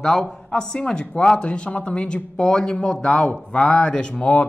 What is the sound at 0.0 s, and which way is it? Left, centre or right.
Speech, centre.